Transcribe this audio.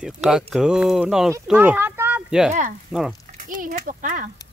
Cá cứ nó tu rồi. Yeah. Nó rồi. Ý hết bọc cá.